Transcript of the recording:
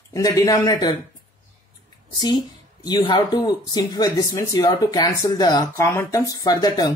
In the denominator, see, you have to simplify this means you have to cancel the common terms. Further term.